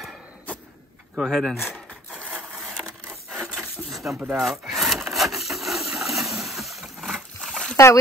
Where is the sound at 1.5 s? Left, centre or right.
Centre.